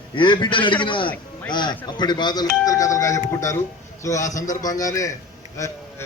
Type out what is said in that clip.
ఏ బిడ్డను అడిగినా అప్పటి బాధలు కథలుగా చెప్పుకుంటారు. సో ఆ సందర్భంగానే.